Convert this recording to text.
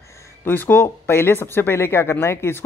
तो इसको पहले सबसे पहले क्या करना है कि इसको